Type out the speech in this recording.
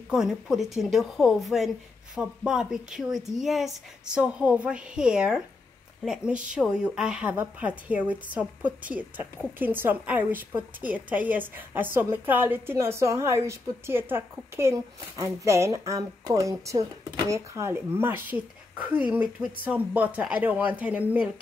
Gonna put it in the oven for barbecue it. Yes, so over here, let me show you. I have a pot here with some potato cooking, some Irish potato. Yes, as some call it, you know, some Irish potato cooking. And then I'm going to, we call it, mash it, cream it with some butter. I don't want any milk.